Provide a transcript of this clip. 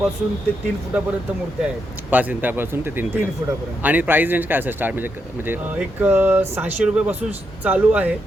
पासून ते 3 फुटापर्यंत मूर्त्या आहेत. 5 इंचापासून ते 3 3 फुटापर्यंत. आणि प्राइस रेंज काय असेल स्टार्ट म्हणजे? एक 600 रुपयापासून चालू आहे.